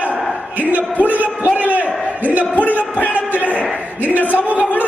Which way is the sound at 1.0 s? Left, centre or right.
Right.